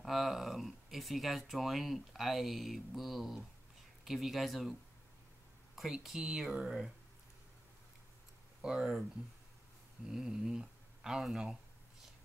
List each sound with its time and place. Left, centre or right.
0.0 s speech: centre
6.0 s speech: centre
8.5 s speech: centre
10.0 s speech: centre